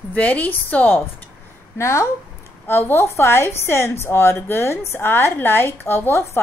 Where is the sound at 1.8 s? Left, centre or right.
Left.